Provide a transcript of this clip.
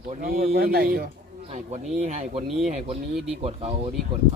กว่านี้ ให้กว่านี้ ให้กว่านี้ ให้กว่านี้ ดีกว่าเก่า ดีกว่าเก่า